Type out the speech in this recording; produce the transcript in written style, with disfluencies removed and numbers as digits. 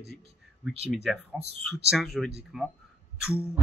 Wikimedia France soutient juridiquement tous